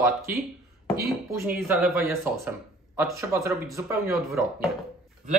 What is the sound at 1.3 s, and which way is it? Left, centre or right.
Speech, centre.